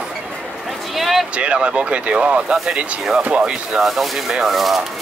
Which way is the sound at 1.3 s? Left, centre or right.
Right.